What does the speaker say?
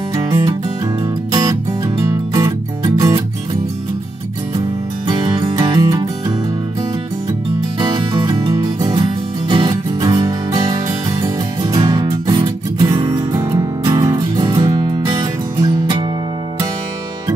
(no speech)